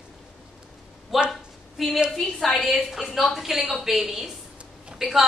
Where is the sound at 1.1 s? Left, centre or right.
Centre.